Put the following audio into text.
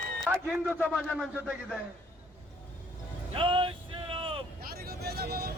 ಯಾಕೆ ಹಿಂದೂ ಸಮಾಜ ನನ್ನ ಜೊತೆಗಿದೆ?